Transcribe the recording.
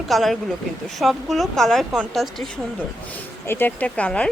কালারগুলো কিন্তু সবগুলো কালার কন্ট্রাস্টই সুন্দর। এটা একটা কালার।